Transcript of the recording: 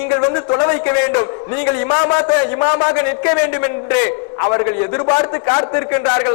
நீங்கள் வந்து தொலை வைக்க வேண்டும், நீங்கள் இமாமாக நிற்க வேண்டும் என்று அவர்கள் எதிர்பார்த்து காத்திருக்கின்றார்கள்.